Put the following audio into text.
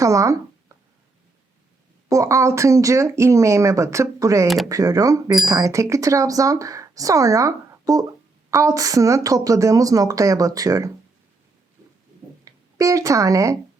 Kalan bu 6. ilmeğime batıp buraya yapıyorum. Bir tane tekli trabzan. Sonra bu altısını topladığımız noktaya batıyorum. Bir tane.